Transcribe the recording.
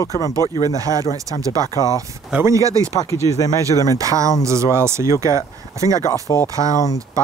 Come and butt you in the head when it's time to back off. When you get these packages, they measure them in pounds as well, so you'll get, I think I got a 4-pound